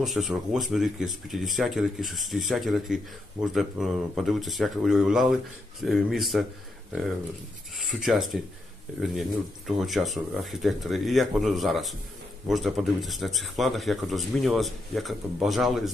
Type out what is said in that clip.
48 роки, з 50-ті роки, 60-ті роки. Можна подивитися, як уявляли місто сучасні, вірні, ну, того часу архітектори, і як воно зараз. Можна подивитися на цих планах, як воно змінювалося, як бажали.